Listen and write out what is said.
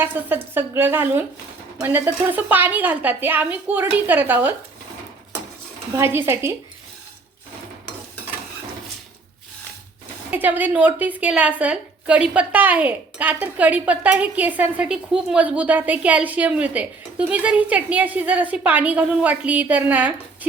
असं सगळं घालून, म्हणजे तर थोडंसं पाणी घालतात ते, आम्ही कोरडी करत आहोत भाजीसाठी. त्याच्यामध्ये नोटीस केला असेल कढीपत्ता आहे का, तर कढीपत्ता हे केसांसाठी खूप मजबूत राहते, कॅल्शियम मिळते. तुम्ही जर ही चटणी अशी जर अशी पाणी घालून वाटली तर ना.